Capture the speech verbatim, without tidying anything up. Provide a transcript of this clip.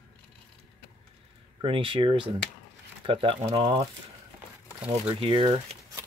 Pruning shears and cut that one off. Come over here.